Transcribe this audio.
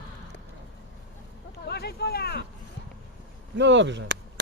No dobrze.